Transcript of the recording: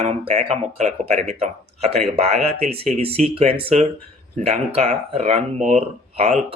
పేక ముక్కలకు పరిమితం. అతనికి బాగా తెలిసేవి సీక్వెన్స్, డంకా, రన్ మోర్, ఆల్.